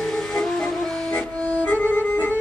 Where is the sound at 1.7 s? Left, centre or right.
Left.